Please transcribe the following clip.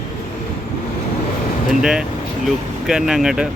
ഇതിന്റെ ലുക്ക് തന്നെ അങ്ങോട്ട്.